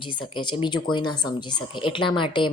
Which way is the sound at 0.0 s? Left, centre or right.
Centre.